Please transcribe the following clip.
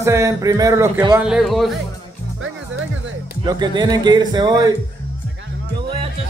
Primero los que van lejos. Los que tienen que irse hoy.